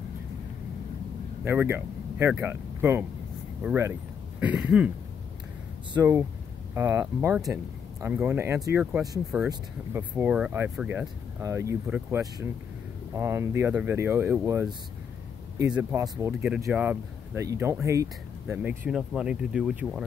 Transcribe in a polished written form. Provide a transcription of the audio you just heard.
There we go. Haircut. Boom. We're ready. So, Martin, I'm going to answer your question first before I forget. You put a question on the other video. It was, is it possible to get a job that you don't hate, that makes you enough money to do what you want